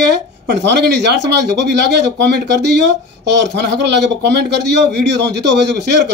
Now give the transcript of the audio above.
है, पण थाने कनी जाट समाज जको भी लागे जो कमेंट कर दियो, और थाने हकरो लागे वो कमेंट कर दियो, वीडियो थाने जितो होवे जको शेयर कर।